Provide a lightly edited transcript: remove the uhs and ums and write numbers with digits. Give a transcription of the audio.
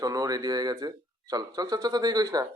Sonu ready হয়ে গেছে। চল চল চল চল, দেরি করিস না।